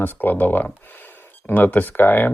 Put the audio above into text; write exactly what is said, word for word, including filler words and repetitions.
Складова. Натискаємо.